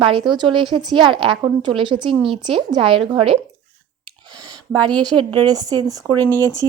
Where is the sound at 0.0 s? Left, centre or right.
Centre.